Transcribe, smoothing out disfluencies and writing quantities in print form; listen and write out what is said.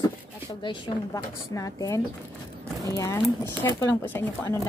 Ito guys yung box natin. Ayan. Share ko lang po sa inyo kung ano.